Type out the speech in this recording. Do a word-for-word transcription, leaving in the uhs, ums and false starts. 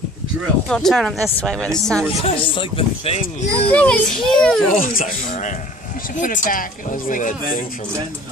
Drill. We'll turn them this way where the sun's. It's like the thing. That thing is huge. Oh, it's like, You should put it back. It looks like that thing from.